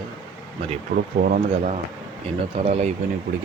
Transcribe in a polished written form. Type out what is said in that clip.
మరి ఎప్పుడు కూర ఉంది కదా, ఎన్నో తరాలు అయిపోయినాయి ఇప్పటికి.